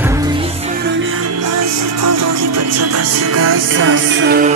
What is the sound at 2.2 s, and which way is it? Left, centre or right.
Music, right.